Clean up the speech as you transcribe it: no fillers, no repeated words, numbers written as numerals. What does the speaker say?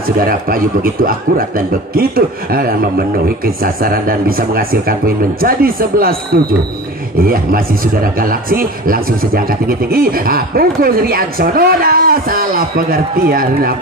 Saudara Bayu begitu akurat dan begitu memenuhi kesasaran dan bisa menghasilkan poin menjadi 11-7. Iya, masih saudara Galaksi langsung saja angkat tinggi-tinggi. Pukul Rian Sonoda, salah pengertian.